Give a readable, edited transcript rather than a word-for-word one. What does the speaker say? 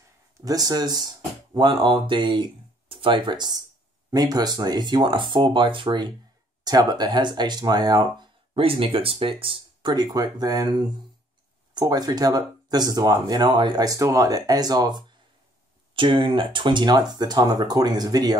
This is one of the favorites. Me personally, if you want a 4x3 tablet that has HDMI out, reasonably good specs, pretty quick, then 4x3 tablet, this is the one. You know, I still like that. As of June 29th, the time of recording this video,